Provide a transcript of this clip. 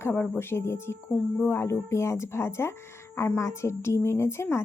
খাবার বসিয়ে দিয়েছি, কুমড়ো আলু পেঁয়াজ ভাজা আর মাছের ডিম এনেছে।